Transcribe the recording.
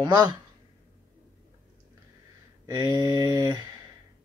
מה?